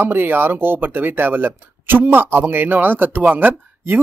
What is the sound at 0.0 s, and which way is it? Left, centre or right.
Speech, right.